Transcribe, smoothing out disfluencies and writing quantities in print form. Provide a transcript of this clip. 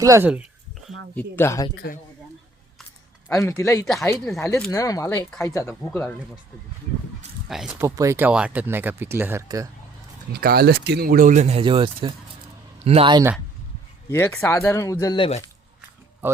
पिकलं असेल इथं आहे काय? आणि मग तिला इथं आहेत ना, झालेत ना. मला एक खायचं आता, भूक लागली मस्त. आईस पप्पा काय वाटत नाही का पिकल्यासारखं? कालच तिने उडवलं ना ह्याच्यावरचं. नाही ना, एक साधारण उजळलंय बाय.